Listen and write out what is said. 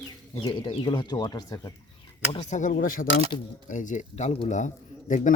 এই যে এটা, এগুলো হচ্ছে water cycle. Water সাইকেলগুলো সাধারণত এই যে ডালগুলা দেখবেন।